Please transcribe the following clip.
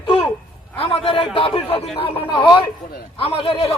কিন্তু আমাদের এই দাবি যদি না মানা হয়, আমাদের।